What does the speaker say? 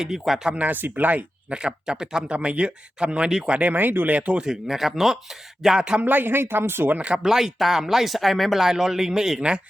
ดีกว่าทำนา10ไร่นะครับจะไปทำทำไมเยอะทำน้อยดีกว่าได้ไหมดูแลทั่วถึงนะครับเนาะอย่าทำไร่ให้ทำสวนนะครับไล่ตามไล่สไลไม้บลายลอลิงไม่เอกนะ